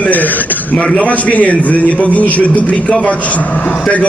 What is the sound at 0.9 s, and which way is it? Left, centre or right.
A man's voice, left.